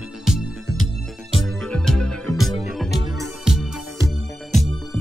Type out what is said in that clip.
(no speech)